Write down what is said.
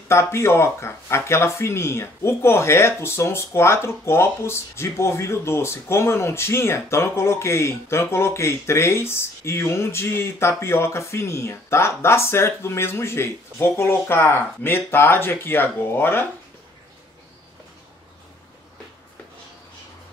Tapioca, aquela fininha. O correto são os 4 copos de polvilho doce. Como eu não tinha, então eu coloquei 3 e 1 de tapioca fininha, tá? Dá certo do mesmo jeito. Vou colocar metade aqui agora.